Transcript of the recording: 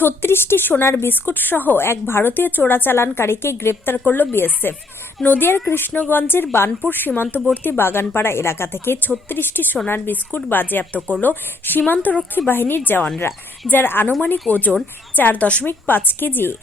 36টি সোনার বিস্কুট সহ এক ভারতীয় চোরাচালানকারীকে গ্রেপ্তার করল বিএসএফ। নদিয়ার কৃষ্ণগঞ্জের বানপুর সীমান্তবর্তী বাগানপাড়া এলাকা থেকে 36টি সোনার বিস্কুট বাজেয়াপ্ত করল সীমান্তরক্ষী বাহিনীর জওয়ানরা, যার আনুমানিক ওজন 4.5 কেজি।